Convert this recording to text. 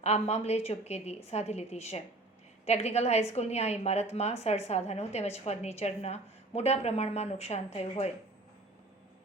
આ મામલે ચૂપકીદી સાધી લીધી છે. ટેકનિકલ હાઈસ્કૂલની આ ઇમારતમાં સંસાધનો તેમજ ફર્નિચરના મોટા પ્રમાણમાં નુકસાન થયું હોય.